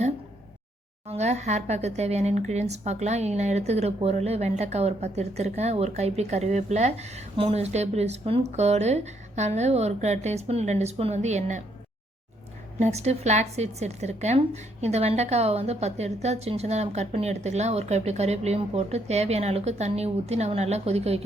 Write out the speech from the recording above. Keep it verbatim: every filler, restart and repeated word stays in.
வாங்க, hair pack தேவையான ingredients பார்க்கலாம். இங்கே நான் எடுத்துக்கிற பொருள் வெண்டைக்காய் ஒரு பத்து எடுத்திருக்கேன், ஒரு கைப்பிடி கறிவேப்பிலை, மூணு table spoon curd, அதில் ஒரு டேபிள் ஸ்பூன் ரெண்டு ஸ்பூன் வந்து எண்ணெய். Next flax seeds எடுத்திருக்கேன். இந்த வெண்டைக்காவை வந்து பத்து எடுத்து சின்ன சின்னதாக நம்ம கட் பண்ணி எடுத்துக்கலாம். ஒரு கைப்பிடி கறிவேப்பிலையும் போட்டு தேவையான அளவுக்கு தண்ணி ஊற்றி நம்ம நல்லா கொதிக்க வைக்கணும்.